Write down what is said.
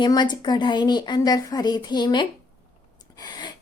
એમ જ કઢાઈની અંદર ફરીથી મેં